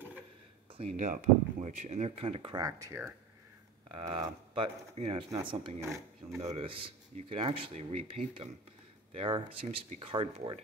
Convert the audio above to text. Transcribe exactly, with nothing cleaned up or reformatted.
cleaned up, which, and they're kind of cracked here. Uh, but, you know, it's not something you'll, you'll notice. You could actually repaint them. There seems to be cardboard.